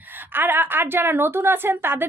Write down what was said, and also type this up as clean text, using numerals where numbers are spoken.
আর আর যারা নতুন আছেন তাদের